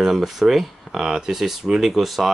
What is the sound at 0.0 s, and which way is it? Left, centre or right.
Speech, centre.